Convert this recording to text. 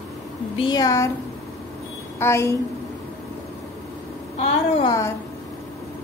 BRI ROR।